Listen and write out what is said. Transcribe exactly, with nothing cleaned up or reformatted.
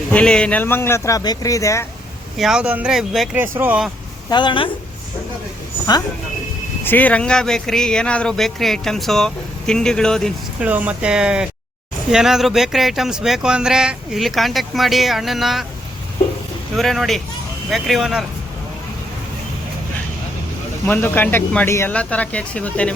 ಇಲ್ಲಿ ನೆಲಮಂಗ್ಲ ಹತ್ರ ಬೇಕ್ರಿ ಇದೆ. ಯಾವುದು ಅಂದರೆ ಬೇಕ್ರಿ ಹೆಸರು ಯಾವುದಣ್ಣ? ಹಾಂ, ಶ್ರೀ ರಂಗ ಬೇಕ್ರಿ. ಏನಾದರೂ ಬೇಕ್ರಿ ಐಟಮ್ಸು, ತಿಂಡಿಗಳು, ದಿನಸುಗಳು ಮತ್ತು ಏನಾದರೂ ಬೇಕ್ರಿ ಐಟಮ್ಸ್ ಬೇಕು ಅಂದರೆ ಇಲ್ಲಿ ಕಾಂಟ್ಯಾಕ್ಟ್ ಮಾಡಿ ಅಣ್ಣನ. ಇವರೇ ನೋಡಿ ಬೇಕ್ರಿ ಓನರ್. ಬಂದು ಕಾಂಟ್ಯಾಕ್ಟ್ ಮಾಡಿ, ಎಲ್ಲ ಥರ ಕೇಕ್ ಸಿಗುತ್ತೆ ನಿಮ್ಗೆ.